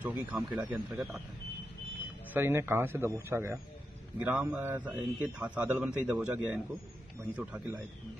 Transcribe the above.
चौकी खामखेड़ा के अंतर्गत आता है। सर, इन्हें कहाँ से दबोचा गया? ग्राम इनके सादलवन से ही दबोचा गया, इनको वहीं से उठा के लाए थे।